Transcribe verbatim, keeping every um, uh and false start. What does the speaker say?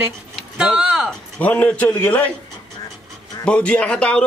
त भन्ने चलि गेलै भौजी। अहाँ त।